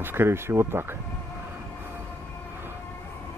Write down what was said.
Скорее всего, так.